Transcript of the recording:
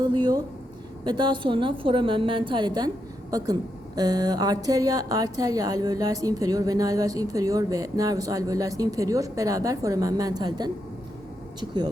Dağılıyor ve daha sonra foramen mentale'den bakın arteria alveolaris inferior, vena alveolaris inferior ve nervus alveolaris inferior beraber foramen mental'den çıkıyor.